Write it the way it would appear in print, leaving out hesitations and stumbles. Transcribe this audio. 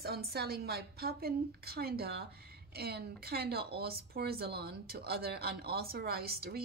On selling my Poppin'Kinda and Kinda Oz Porcelain to other unauthorized